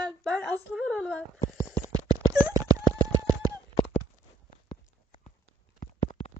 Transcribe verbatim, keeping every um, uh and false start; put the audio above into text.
Ben Aslı Varol.